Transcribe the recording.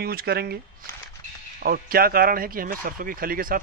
Use करेंगे और क्या कारण है कि हमें सरसों की खली के साथ।